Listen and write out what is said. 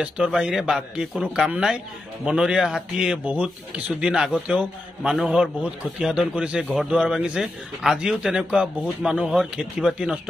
ব্যস্তৰ বাহিৰে বাকী কোনো কাম নাই। বনৰীয়া হাতীয়ে বহুত কিছুদিন আগতেও মানুহৰ বহুত ক্ষতিসাধন কৰিছে, ঘৰ দুৱাৰ ভাঙিছে। আজিও তেনেকুৱা বহুত মানুহৰ খেতি বাতি নষ্ট।